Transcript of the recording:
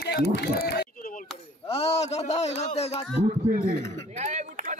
Good fielding.